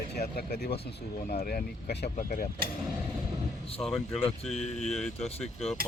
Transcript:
याची यात्रा कधीपासून सुरू होणार आहे आणि कशा प्रकारे यात्रा होणार आहे? सारंगखेड्याची ऐतिहासिक.